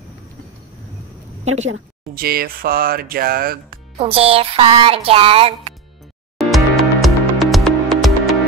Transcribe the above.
J for jug. J for jug.